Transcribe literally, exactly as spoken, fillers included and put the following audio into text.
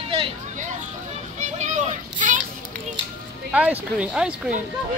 Ice cream, ice cream.